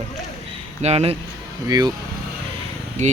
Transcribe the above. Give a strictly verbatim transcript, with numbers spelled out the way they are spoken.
ഇതാണ് വ്യൂ.